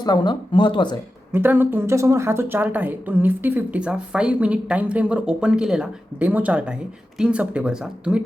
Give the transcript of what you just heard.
लावणं महत्त्वाचं आहे. मित्रांनो, तुमच्यासमोर हा जो चार्ट आहे तो निफ्टी 50चा 5 मिनिट टाईम फ्रेमवर ओपन केलेला डेमो चार्ट आहे 3 सप्टेंबरचा. तुम्ही.